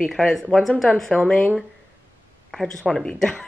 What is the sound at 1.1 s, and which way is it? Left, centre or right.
Speech, right.